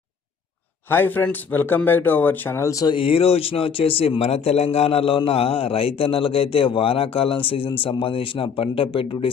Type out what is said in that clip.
Hi friends, welcome back to our channel. So ఈ రోజున వచ్చేసి మన తెలంగాణలోన రైతన్నలకైతే వానాకాలం సీజన్ సంబంధించిన పంట పెట్టుబడి.